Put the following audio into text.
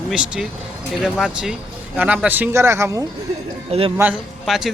মিষ্টি, এই যে মাছি। এখন আমরা সিঙ্গারা খামু। এই যে পাঁচি।